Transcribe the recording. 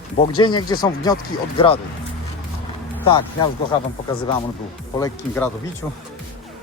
Bo gdzieniegdzie są wgniotki od gradu. Tak, ja już go chyba wam pokazywałem, on był po lekkim gradowiciu.